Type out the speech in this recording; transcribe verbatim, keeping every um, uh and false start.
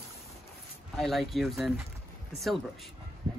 I like using the sill brush.